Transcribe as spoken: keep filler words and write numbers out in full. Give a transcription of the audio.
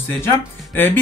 Göstereceğim. Ee, bir